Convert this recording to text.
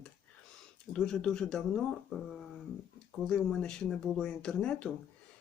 Дуже-дуже давно, коли у мене ще не було інтернету,